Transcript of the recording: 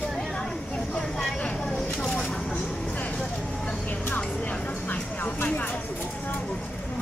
对，很甜，很好吃，买条拜拜。